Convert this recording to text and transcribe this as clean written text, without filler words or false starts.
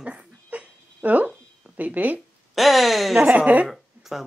Oh, beep beep. Hey, it's our phone.